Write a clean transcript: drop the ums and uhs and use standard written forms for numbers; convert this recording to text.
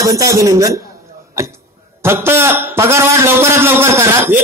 साहेबांचं अभिनंदन. फक्त पगारवाढ लवकरात लवकर करा.